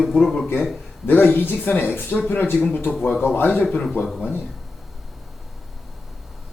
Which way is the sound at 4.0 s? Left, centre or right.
Centre.